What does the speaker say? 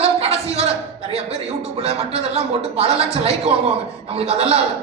கடைசி வரை நிறைய பேர் யூடியூப்ல மற்றதெல்லாம் போட்டு பல லட்சம் லைக் வாங்குவாங்க. நம்மளுக்கு அதெல்லாம் இல்லை.